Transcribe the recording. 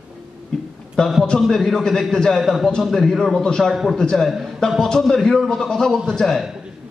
তার পছন্দের হিরোকে দেখতে যায়, তার পছন্দের হিরোর মতো শার্ট পরতে চায়, তার পছন্দের হিরোর মতো কথা বলতে চায়।